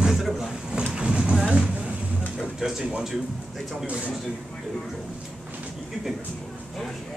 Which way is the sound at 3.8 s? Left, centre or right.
Right.